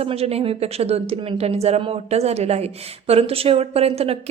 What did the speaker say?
म्हणजे नेहमीपेक्षा 2-3 मिनिटांनी जरा मोठं झालेलं आहे, परंतु शेवटपर्यंत नक्की.